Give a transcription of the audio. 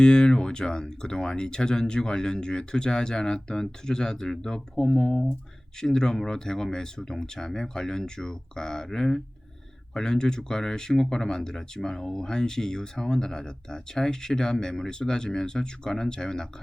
9일 오전 그동안 2차전지 관련주에 투자하지 않았던 투자자들도 포모 신드롬으로 대거 매수 동참해 관련주 주가를 신고가로 만들었지만 오후 1시 이후 상황은 달라졌다. 차익 실현 매물이 쏟아지면서 주가는 자유.